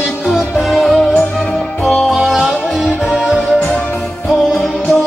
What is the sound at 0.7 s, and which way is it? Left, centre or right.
Music, centre.